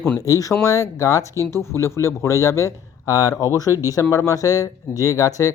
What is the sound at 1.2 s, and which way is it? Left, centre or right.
Speech, right.